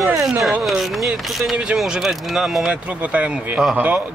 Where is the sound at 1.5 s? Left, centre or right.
Centre; by 4.0 s right.